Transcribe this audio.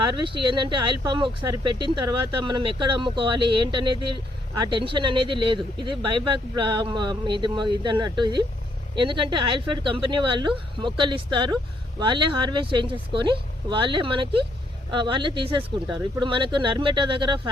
Harvest ఏంటంటే oil palm ఒకసారి పెట్టిన తర్వాత మనం ఎక్కడ అమ్ముకోవాలి ఏంటనేది ఆ టెన్షన్ అనేది లేదు. ఇది బైబ్యాక్ ఇది అన్నట్టు ఇది. ఎందుకంటే oil fed company వాళ్ళు మొక్కలు ఇస్తారు, వాళ్ళే హార్వెస్ట్ చేయించేసుకొని వాళ్ళే మనకి వాళ్ళే తీసేసుకుంటారు. ఇప్పుడు మనకు నర్మేట దగ్గర